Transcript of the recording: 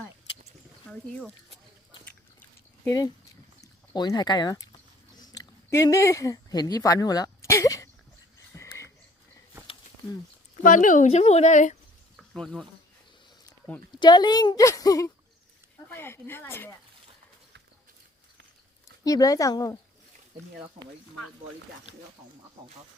เอาไปที่อยู่ กินดิ โอ้ยถ่ายไกลนะ กินดิ เห็นที่ฟันไปหมดแล้ว ฟันหนูชมพูได้เลย นวดนวด เจอลิงเจอลิง ไม่ค่อยอยากกินเท่าไหร่เลยอะ หยิบเลยจังเลย ไอ้เนี่ยเราของไว้มาบริจาคเอาของเขา